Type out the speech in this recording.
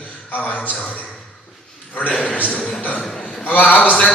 ആ വാങ്ങിച്ചാൽ മതി. അവിടെ പുസ്തകം കേട്ടോ. അപ്പൊ ആ പുസ്തകം.